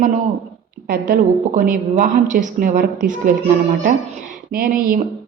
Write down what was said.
పెద్దలు ఒప్పుకొని వివాహం చేసుకునే వరకు తీసుకువెళ్తుందన్నమాట. నేను ఈ.